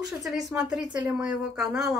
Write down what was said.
Слушатели и смотрители моего канала.